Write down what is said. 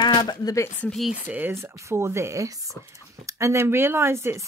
Grab the bits and pieces for this, and then realised it's